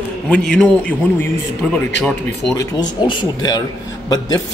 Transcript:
When we used Bribery chart before, it was also there, but different.